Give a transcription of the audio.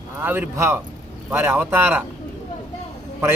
ఆవిర్భావం, వారి అవతార.